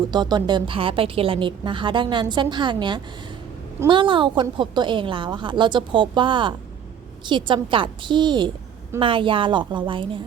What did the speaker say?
ตัวตนเดิมแท้ไปทีละนิดนะคะ ดังนั้นเส้นทางเนี้ย เมื่อเราค้นพบตัวเองแล้วอะค่ะ เราจะพบว่า ขีดจำกัดที่มายาหลอกเราไว้เนี่ย